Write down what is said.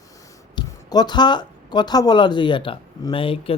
কথা বলার যে ইয়াটা।